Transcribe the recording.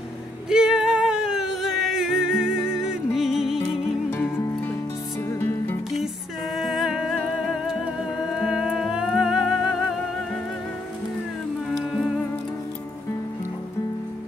Dieu réunit ceux qui s'aiment.